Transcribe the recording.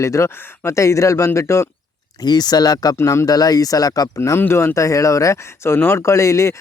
ಹೇಳಿದರು. ಮತ್ತು ಇದರಲ್ಲಿ ಬಂದುಬಿಟ್ಟು ಈ ಸಲ ಕಪ್ ನಮ್ದಲ್ಲ, ಈ ಸಲ ಕಪ್ ನಮ್ಮದು ಅಂತ ಹೇಳವ್ರೆ. ಸೊ ನೋಡ್ಕೊಳ್ಳಿ ಇಲ್ಲಿ.